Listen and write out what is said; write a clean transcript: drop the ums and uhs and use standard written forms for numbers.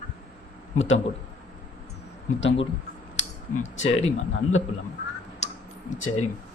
முத்தங்கொடு, முத்தங்கொடு. ம், சரிம்மா, நல்ல பிள்ளைம்மா. சரிம்மா.